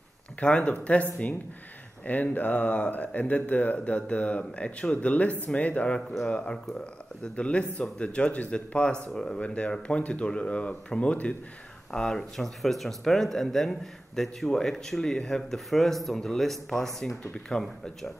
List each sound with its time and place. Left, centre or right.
0.4 s speech: centre
2.0 s speech: left
11.9 s speech: centre